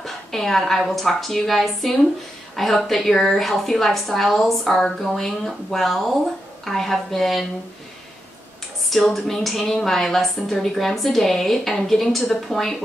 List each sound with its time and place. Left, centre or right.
0.0 s a woman's voice: centre
8.9 s a woman's voice: centre